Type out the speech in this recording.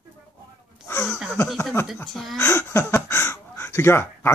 是但啲得唔得啫？食咗啊？